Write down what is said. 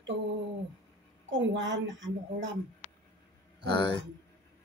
To 贡丸 han no Holam. Hay.